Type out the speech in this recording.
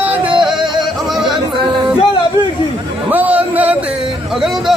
Ọmọ.